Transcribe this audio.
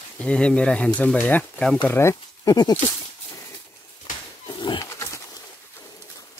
ये है मेरा हैंडसम भैया, काम कर रहा है।